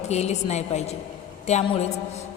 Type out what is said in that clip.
केलेच नाही पाहिजे. त्यामुळेच.